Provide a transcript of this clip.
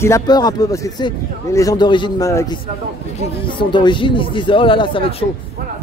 Il a peur un peu parce que tu sais, les gens d'origine qui sont d'origine, ils se disent oh là là, ça va être chaud.